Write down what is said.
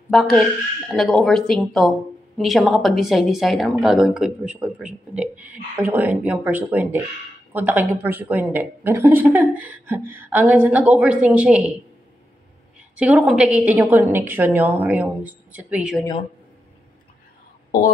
Bakit nag-overthink to? Hindi siya makapag-decide-decide. Ano magagawin ko? Yung person ko, yung person ko, hindi. Yung person ko, yung person ko, hindi. Kontakin ko yung person ko, hindi. Ganun siya. Hanggang nag-overthink siya eh. Siguro complicated yung connection nyo or yung situation nyo.